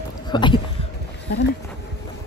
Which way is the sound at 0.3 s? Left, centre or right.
Centre.